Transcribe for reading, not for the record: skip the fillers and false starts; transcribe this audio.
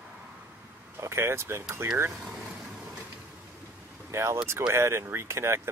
Okay, it's been cleared. Now let's go ahead and reconnect the